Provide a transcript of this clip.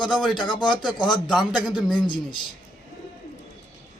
কথা বলি, টাকা পাওয়ার তো কথার দামটা কিন্তু মেন জিনিস।